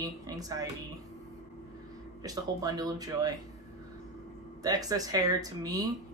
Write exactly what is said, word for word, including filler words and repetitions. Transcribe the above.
Anxiety, just a whole bundle of joy. The excess hair to me